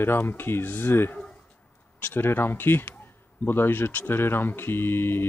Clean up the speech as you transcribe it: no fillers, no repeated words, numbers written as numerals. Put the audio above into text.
Ramki z 4 ramki, bodajże 4 ramki.